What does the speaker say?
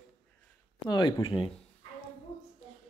No i później.